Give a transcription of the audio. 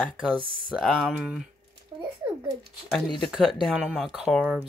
Because I need to cut down on my carbs.